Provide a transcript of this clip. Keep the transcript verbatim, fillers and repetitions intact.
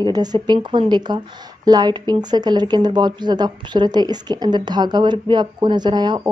जैसे pink one देखा, light pink से कलर के अंदर बहुत ज़्यादा खूबसूरत है। इसके अंदर धागा वर्क भी आपको नज़र आया।